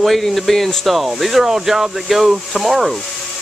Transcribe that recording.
Waiting to be installed. These are all jobs that go tomorrow.